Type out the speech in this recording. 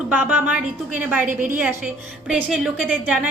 বাবা মা ঋতুকে নিয়ে বাইরে বেরিয়ে আসে, প্রেসের লোকেদের জানায়।